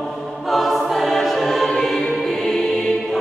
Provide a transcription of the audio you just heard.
Pasterze ich.